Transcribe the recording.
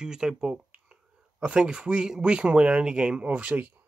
Tuesday, but I think if we can win any game, obviously.